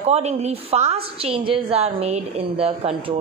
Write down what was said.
Accordingly, fast changes are made in the control.